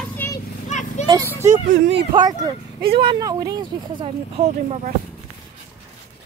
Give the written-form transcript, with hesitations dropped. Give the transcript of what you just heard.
It's stupid me, Parker. Reason why I'm not winning is because I'm holding my breath.